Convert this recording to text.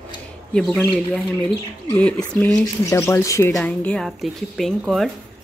ये बोगनवेलिया है मेरी, ये इसमें डबल शेड आएंगे, आप देखिए पिंक और